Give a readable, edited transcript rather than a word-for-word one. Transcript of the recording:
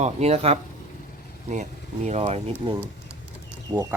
นี่นะครับ เนี่ยมีรอยนิดนึง บวกกับ